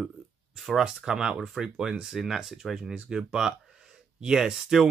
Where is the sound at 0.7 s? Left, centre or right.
Centre.